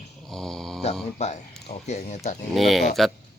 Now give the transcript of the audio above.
อ๋อ จากนี้ไปโอเคเฮียตัด นี่ก็